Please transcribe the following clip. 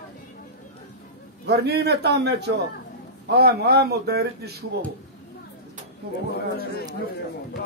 Върни ме там, Мечо. Аймо, аймо, да е ритнеш хубаво.